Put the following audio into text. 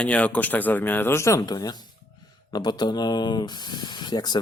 Nie o kosztach za wymianę rozrządu, nie? No bo to no, jak se